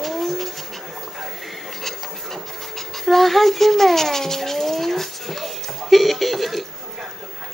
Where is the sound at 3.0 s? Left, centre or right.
Centre.